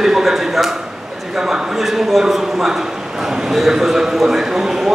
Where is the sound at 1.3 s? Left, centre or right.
Centre.